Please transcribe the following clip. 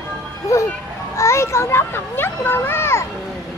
Ơi, con rắn mập nhất luôn á.